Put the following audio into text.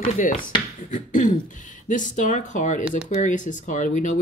Look at this. This star card is Aquarius's card. We know.